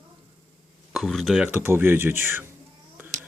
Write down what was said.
Kurde, jak to powiedzieć?